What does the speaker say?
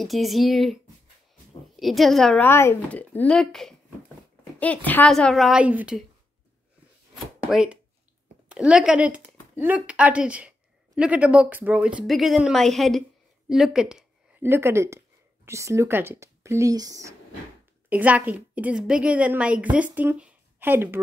It is here. It has arrived. Look. It has arrived. Wait. Look at it. Look at it. Look at the box, bro. It's bigger than my head. Look at it. Just look at it, please. Exactly. It is bigger than my existing head, bro.